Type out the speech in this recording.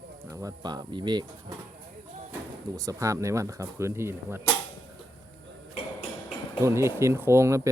วัดป่าวิเวกครับ ดูสภาพในวัดครับ พื้นที่ในวัด ต้นที่คินโค้งนะเป็น